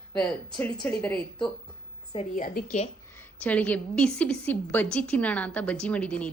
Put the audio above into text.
ಚಳಿ ಚಳಿ ಬೇರೆ ಇತ್ತು. ಸರಿ, ಅದಕ್ಕೆ ಚಳಿಗೆ ಬಿಸಿ ಬಿಸಿ ಬಜ್ಜಿ ತಿನ್ನೋಣ ಅಂತ ಬಜ್ಜಿ ಮಾಡಿದ್ದೀನಿ.